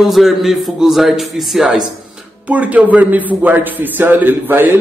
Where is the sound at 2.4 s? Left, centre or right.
Right.